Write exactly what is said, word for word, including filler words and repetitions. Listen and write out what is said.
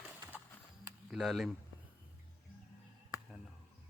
Ilalim. Ano.